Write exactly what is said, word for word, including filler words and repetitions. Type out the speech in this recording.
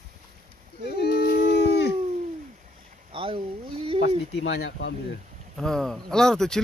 Ayo. Pas di timahnya aku ambil. Ha, alar tu.